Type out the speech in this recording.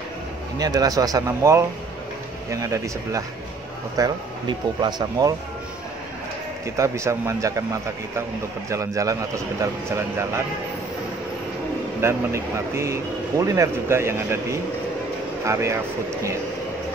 Ini adalah suasana mall yang ada di sebelah hotel Lippo Plaza Mall. Kita bisa memanjakan mata kita untuk berjalan-jalan atau sekedar berjalan-jalan dan menikmati kuliner juga yang ada di area foodnya.